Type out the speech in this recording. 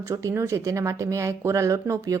ચોટી ન જાય તેના માટે મેં આ કોરા લોટનો ઉપયોગ.